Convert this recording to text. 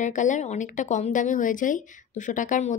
Colour অনেকটা কম দামে হয়ে যায়, 200 টাকার মধ্যে।